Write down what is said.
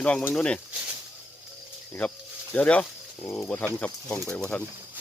น้องเบิ่งดูนี่ นี่ครับ เดี๋ยวเดี๋ยว โอ้ บ่ทันครับ กล้องไปบ่ทัน